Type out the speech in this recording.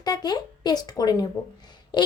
এটাকে পেস্ট করে নেব। এই।